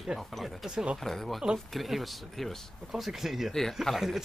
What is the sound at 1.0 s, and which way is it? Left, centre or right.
Speech, centre.